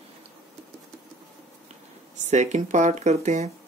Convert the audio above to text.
Second part करते हैं।